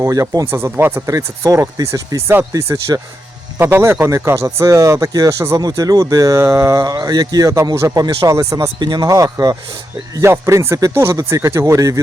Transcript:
Японця за 20, 30, 40 тисяч, 50 тисяч. Та далеко не каже. Це такі шизануті люди, які там вже помішалися на спінінгах. Я, в принципі, теж до цієї категорії.